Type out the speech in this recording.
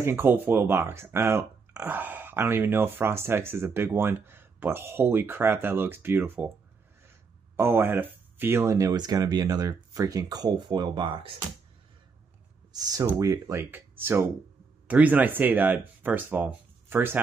Second cold foil box. I don't even know if Frostex is a big one, but holy crap, that looks beautiful. Oh, I had a feeling it was going to be another freaking cold foil box. So weird. Like, so the reason I say that, first of all, first